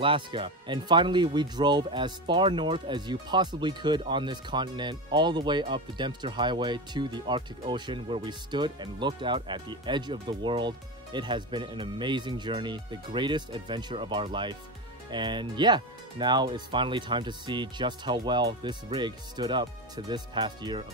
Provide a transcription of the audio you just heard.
Alaska. And finally, we drove as far north as you possibly could on this continent, all the way up the Dempster Highway to the Arctic Ocean, where we stood and looked out at the edge of the world. It has been an amazing journey, the greatest adventure of our life. And yeah, now it's finally time to see just how well this rig stood up to this past year of